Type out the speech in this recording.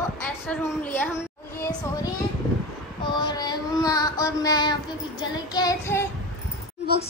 ऐसा रूम लिया हम। ये सो रहे हैं और मम्मा और मैं यहाँ पे पिज्जा लेके आए थे। बॉक्स।